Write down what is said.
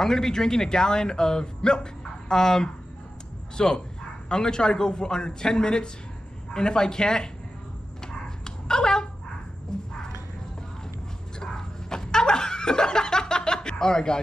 I'm going to be drinking a gallon of milk. So I'm going to try to go for under 10 minutes, and if I can't, oh well. Oh well. All right, guys.